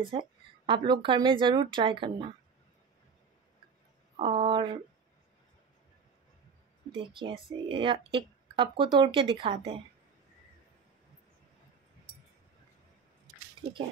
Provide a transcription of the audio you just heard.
है, आप लोग घर में ज़रूर ट्राई करना। और देखिए ऐसे ये एक आपको तोड़ के दिखाते हैं, ठीक है।